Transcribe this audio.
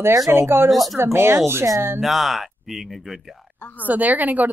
They're going to go to Mr. the Gold mansion. Is not being a good guy. So they're going to go to